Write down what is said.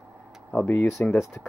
I'll be using this to